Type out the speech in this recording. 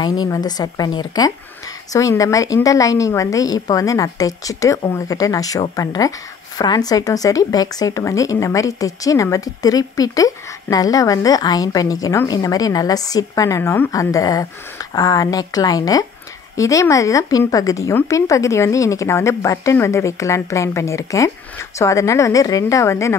Lining வந்து set பண்ணியிருக்கேன். So இந்த மாதிரி இந்த லைனிங் வந்து இப்போ வந்து நான் தைச்சிட்டு உங்ககிட்ட நான் ஷோ பண்ணுறேன். ஃப்ரண்ட் சைட்டும் சரி பேக் சைட்டும் வந்து இந்த மாதிரி தைச்சி நம்ம வந்து திருப்பிட்டு நல்லா வந்து அயன் பண்ணிக்கணும். இந்த மாதிரி நல்லா சிட் பண்ணணும் அந்த நெக் லைனு. இதே மாதிரி தான் பின்பகுதியும். பின்பகுதி வந்து இன்றைக்கி நான் வந்து பட்டன் வந்து வைக்கலான்னு பிளான் பண்ணியிருக்கேன். ஸோ அதனால் வந்து ரெண்டாக வந்து நம்ம